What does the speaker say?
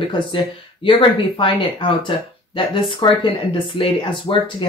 Because you're going to be finding out that the scorpion and this lady has worked together.